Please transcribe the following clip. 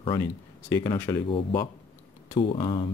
running. So you can actually go back to